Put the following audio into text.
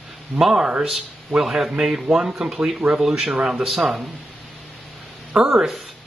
Mars will have made one complete revolution around the sun. Earth